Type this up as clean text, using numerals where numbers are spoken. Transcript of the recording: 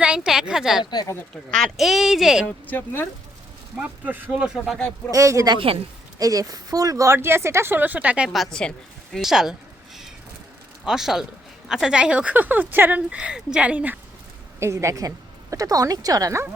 ডিজাইনটা 1000। 1000 টাকা। আর এই যে হচ্ছে আপনার মাত্র 1600 টাকায় পুরো। এই যে দেখেন, এই যে ফুল গর্জিয়াস, এটা 1600 টাকায় পাচ্ছেন। অসল অসল, আচ্ছা যাই হোক, উচ্চারণ জানি না। এই যে দেখেন, ওটা তো অনেক চড়া না?